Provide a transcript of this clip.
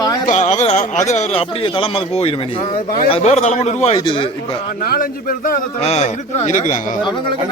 இப்ப அவர் அப்படியே தளம் அது போயிடும். நீ அது வேற தளம் உருவாயிட்டுது. இப்ப 4-5 பேர் தான் அந்த தளத்துல இருக்கிறாங்க. அவங்களுக்கு.